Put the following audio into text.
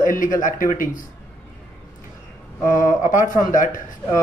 Illegal activities. Apart from that,